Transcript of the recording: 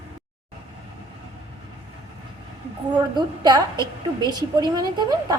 গুঁড়োর দুধটা একটু বেশি পরিমাণে দেবেন।